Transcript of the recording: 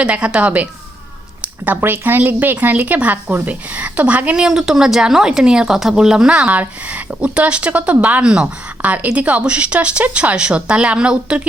দেখাতে হবে। তারপরে এখানে লিখবে, এখানে লিখে ভাগ করবে। তো ভাগের নিয়ম তো তোমরা জানো, এটা নিয়ে আর কথা বললাম না। আর উত্তর আসছে কত? 52। আর এদিকে অবশিষ্ট আসছে 600। তাহলে আমরা উত্তর কি